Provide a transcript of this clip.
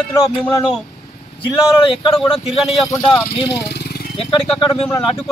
మిమ్మల్ని జిల్లాలో ఎక్కడ కూడా తిరగనీయకుండా మేము ఎక్కడికక్కడ మిమ్మల్ని.